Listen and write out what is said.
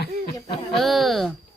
เออ